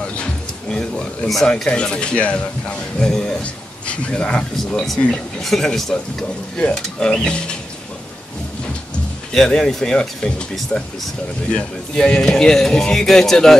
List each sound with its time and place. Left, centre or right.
0.0 s speech: centre
9.3 s speech: centre